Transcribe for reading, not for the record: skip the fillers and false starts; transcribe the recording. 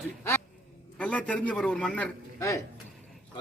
நல்லா தெரிஞ்சவர் ஒரு மன்னர்.